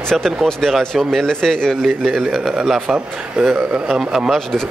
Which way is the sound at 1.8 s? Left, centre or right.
Centre.